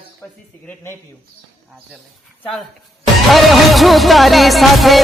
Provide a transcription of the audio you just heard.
પછી સિગરેટ નહીં પીવું. હા, ચાલ. ચાલ. અરે હું છું તારી સાથે.